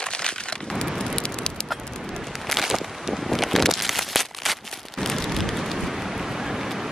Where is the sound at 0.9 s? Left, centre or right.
Left.